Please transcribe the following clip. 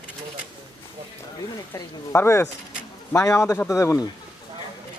পারভেজ, মাহিম আমাদের সাথে যাবনি।